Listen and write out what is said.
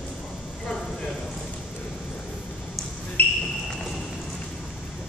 Perfect.